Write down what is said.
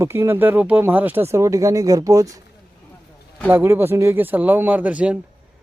बुकिंगनंतर रोपं महाराष्ट्रात सर्व ठिकाणी घरपोच. लागवडीपासून योग्य सल्ला व मार्गदर्शन.